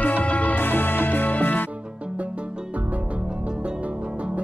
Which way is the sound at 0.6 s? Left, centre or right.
Left.